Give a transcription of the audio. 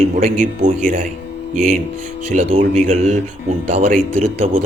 முடங்கிப் போகிறாய்? ஏன்? சில தோல்விகள் உன் தவறை திருத்த.